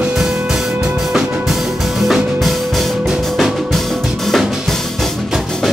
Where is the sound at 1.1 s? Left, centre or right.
Centre.